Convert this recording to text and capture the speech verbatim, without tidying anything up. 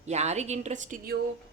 ಯಾರಿಗೆ ಇಂಟ್ರೆಸ್ಟ್ ಇದೆಯೋ.